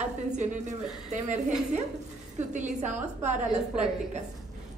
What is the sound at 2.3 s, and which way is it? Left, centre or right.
Speech, right.